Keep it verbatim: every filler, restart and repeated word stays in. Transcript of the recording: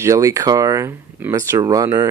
Jelly Car, Mister Runner.